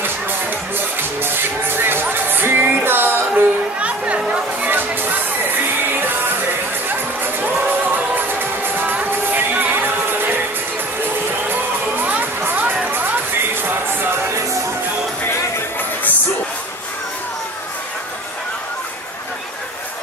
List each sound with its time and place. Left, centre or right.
0.7 s music: right
3.8 s music: right
4.6 s music: right
7.3 s music: right
12.0 s music: right